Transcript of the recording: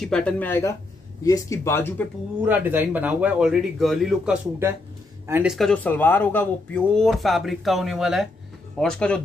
Pattern में आएगा। ये इसकी बाजू पे पूरा डिजाइन बना हुआ है, already girly look का सूट है। एंड इसका जो सलवार होगा वो प्योर फैब्रिक का होने वाला है। और इसका जो